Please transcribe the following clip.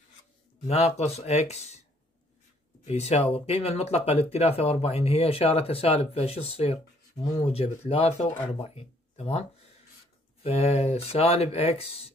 ناقص x يساوي القيمة المطلقة لل 43، هي إشارة سالب، فشو تصير؟ موجب 43، تمام. فسالب x.